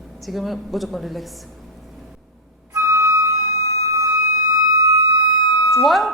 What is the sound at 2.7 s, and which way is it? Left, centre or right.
Flute, right.